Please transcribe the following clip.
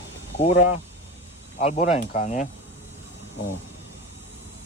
Kura albo ręka, nie? O.